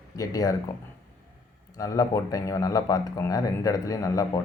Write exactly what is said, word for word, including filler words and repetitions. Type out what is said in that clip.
கெட்டியாக இருக்கும். நல்லா போட்டீங்க, நல்லா பார்த்துக்கோங்க. ரெண்டு இடத்துலையும் நல்லா போட்டு.